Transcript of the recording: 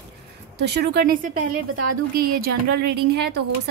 तो शुरू करने से पहले बता दूं कि ये जनरल रीडिंग है, तो हो